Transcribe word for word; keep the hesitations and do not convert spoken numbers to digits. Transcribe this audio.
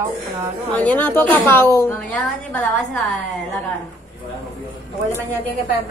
Claro. Mañana toca apagón. Mañana va para lavarse la, la cara. Mañana tiene que.